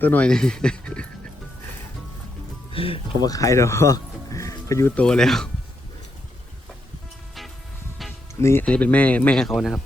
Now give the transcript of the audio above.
ตัวหน่อยนี่ เขามาขายดอก เขาอยู่โตแล้ว นี่อันนี้เป็นแม่เขานะครับ